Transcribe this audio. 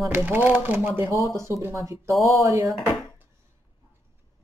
Uma derrota sobre uma vitória.